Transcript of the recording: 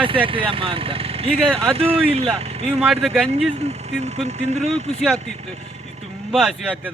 ಆಗ್ತದೆ ಅಮ್ಮ ಅಂತ. ಈಗ ಅದೂ ಇಲ್ಲ. ನೀವು ಮಾಡಿದ ಗಂಜಿ ತಿಂದರೂ ಖುಷಿ ಆಗ್ತಿತ್ತು. ಇದು ತುಂಬ ಹಸಿವು ಆಗ್ತದೆ.